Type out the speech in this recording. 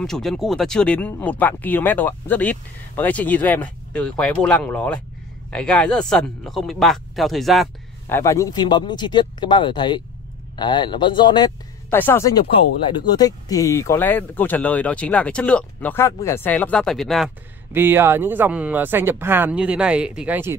Chủ nhân cũ người ta chưa đến 1 vạn km đâu ạ, rất là ít. Và các anh chị nhìn cho em này, từ cái khóe vô lăng của nó này, đấy, gai rất là sần, nó không bị bạc theo thời gian. Đấy, và những phím bấm, những chi tiết các bác có thể thấy đấy, nó vẫn rõ nét. Tại sao xe nhập khẩu lại được ưa thích thì có lẽ câu trả lời đó chính là cái chất lượng nó khác với cả xe lắp ráp tại Việt Nam. Vì những cái dòng xe nhập Hàn như thế này thì các anh chị